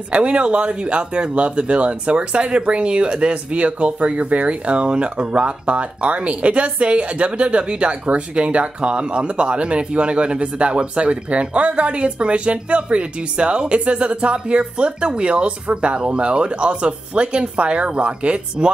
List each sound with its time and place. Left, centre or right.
0.1 s speech: right